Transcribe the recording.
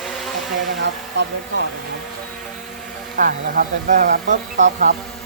โอเคนะครับ stop record นะครับ อ่ะนะครับเซนเซอร์มาปุ๊บ stop ครับ